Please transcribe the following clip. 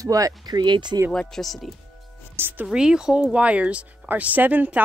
What creates the electricity. These three whole wires are 7,000.